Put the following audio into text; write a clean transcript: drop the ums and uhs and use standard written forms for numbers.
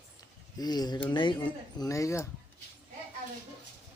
ఈ ఈడ ఉన్నాయి ఉన్నాయిగా.